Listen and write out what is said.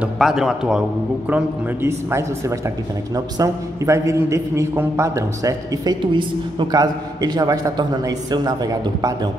Padrão atual é o Google Chrome, como eu disse, mas você vai estar clicando aqui na opção e vai vir em definir como padrão, certo? E feito isso, no caso, ele já vai estar tornando aí seu navegador padrão.